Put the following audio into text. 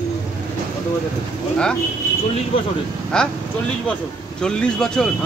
হ্যাঁ, 40 বছরের। হ্যাঁ, 40 বছর। 40 বছর।